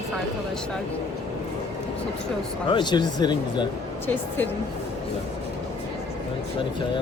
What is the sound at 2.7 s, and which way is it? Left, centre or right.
Speech, centre.